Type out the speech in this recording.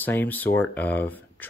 Same sort of